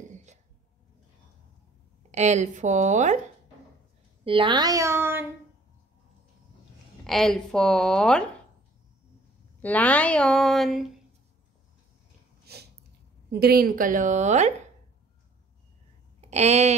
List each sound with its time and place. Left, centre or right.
2.0 s a woman's voice: right
4.2 s speech: right
7.1 s speech: centre
9.6 s speech: centre
12.5 s snort: right
13.3 s a woman's voice: right
16.2 s speech: right